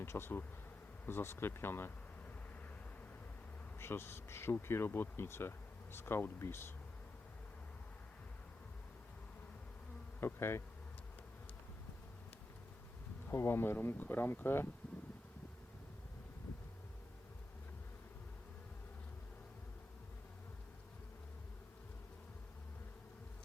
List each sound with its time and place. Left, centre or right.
0.0 s speech: left
3.8 s speech: left
10.2 s bee: left
13.3 s speech: left